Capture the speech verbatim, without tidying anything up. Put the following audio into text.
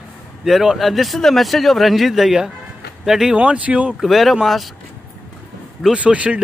They're all, and this is the message of Ranjit Dahiya, that he wants you to wear a mask, do social.